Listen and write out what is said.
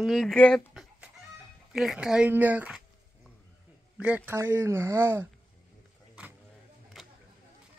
Ghét, ghét cay nha. Ghét cay hả?